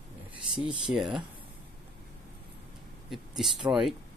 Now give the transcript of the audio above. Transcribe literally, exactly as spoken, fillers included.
If you see here, it destroyed.